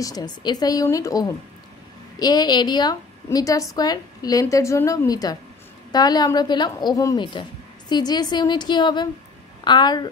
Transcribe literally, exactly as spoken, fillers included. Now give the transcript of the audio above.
Resistance S I unit ohm, A area meter square, লেন্থের জন্য metre, তাহলে আমরা পেলাম ohm metre. CGS unit কী হবে? আর।